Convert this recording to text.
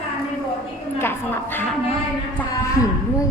แกะสลักพระนะจากหินด้วย